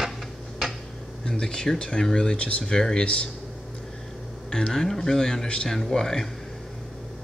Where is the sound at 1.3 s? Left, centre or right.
Centre.